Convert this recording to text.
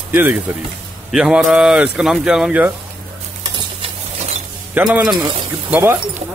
ये देखिए सर, ये हमारा, इसका नाम क्या है, क्या नाम है ना बाबा?